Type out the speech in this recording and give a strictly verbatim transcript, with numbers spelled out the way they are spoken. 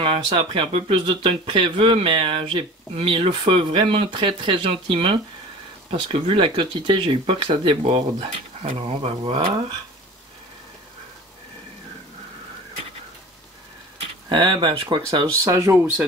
Ça a pris un peu plus de temps que prévu, mais j'ai mis le feu vraiment très très gentiment parce que vu la quantité, j'ai eu peur que ça déborde. Alors on va voir. Eh ben, je crois que ça, ça joue, c'est